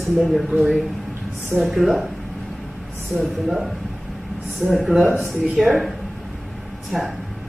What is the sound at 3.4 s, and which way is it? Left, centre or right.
Speech, centre.